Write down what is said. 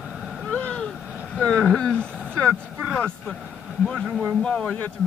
Пиздец просто. Боже мой, мама, я тебя.